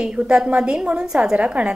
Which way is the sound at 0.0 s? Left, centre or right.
Centre.